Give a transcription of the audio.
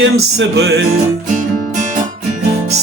Себе.